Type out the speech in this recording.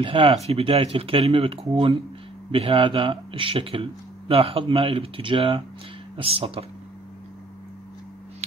الهاء في بداية الكلمة بتكون بهذا الشكل، لاحظ مائل باتجاه السطر.